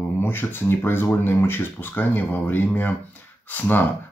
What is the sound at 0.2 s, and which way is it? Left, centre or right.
Speech, left.